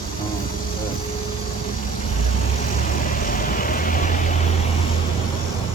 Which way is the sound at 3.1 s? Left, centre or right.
Left.